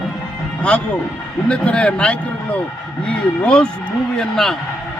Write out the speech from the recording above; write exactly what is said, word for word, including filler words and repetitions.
ಹಾಗೂ ಇನ್ನಿತರೆ ನಾಯಕರುಗಳು ಈ ರೋಸ್ ಮೂವಿಯನ್ನು.